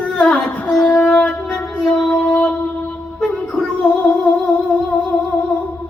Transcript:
เธอนั้นยอมเป็นครู